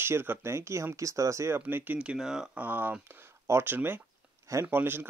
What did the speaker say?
Share करते हैं कि हम किस तरह से अपने किन किन ऑर्चर्ड में हैंड पॉलिनेशन।